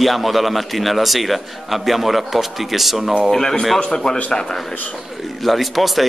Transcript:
Dalla mattina alla sera, abbiamo rapporti che sono... E la risposta qual è stata adesso? La risposta